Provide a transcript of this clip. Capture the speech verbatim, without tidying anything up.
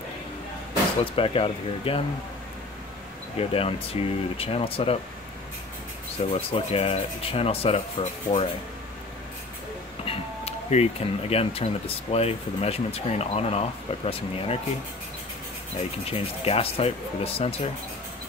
So let's back out of here again. Go down to the channel setup. So let's look at the channel setup for a four A. Here you can again turn the display for the measurement screen on and off by pressing the enter key. Now you can change the gas type for this sensor.